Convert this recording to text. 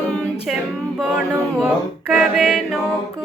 செம்பொனும் ஒக்கவே நோக்கு.